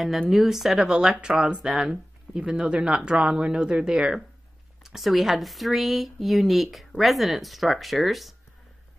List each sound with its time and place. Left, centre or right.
0.3 s speech: centre
4.8 s speech: centre